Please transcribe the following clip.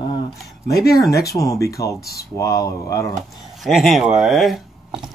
Maybe our next one will be called Swallow. I don't know. Anyway.